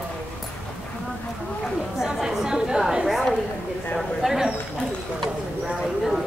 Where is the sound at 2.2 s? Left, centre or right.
Centre.